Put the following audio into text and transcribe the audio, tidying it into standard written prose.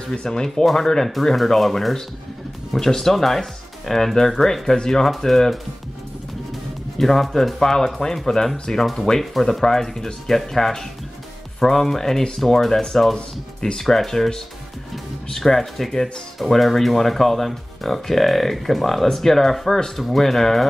Recently, $400 and $300 winners, which are still nice, and they're great because you don't have to file a claim for them, so you don't have to wait for the prize. You can just get cash from any store that sells these scratchers, scratch tickets, whatever you want to call them. Okay, come on, let's get our first winner.